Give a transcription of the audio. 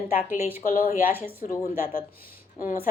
क्लेश, कलह हे असेच सुरू होऊन जातात.